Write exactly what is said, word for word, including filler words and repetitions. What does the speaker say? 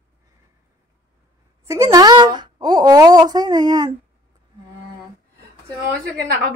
Sige na. Oo, sa'yo na yan. Hmm. Si Mosyo kinakabahan.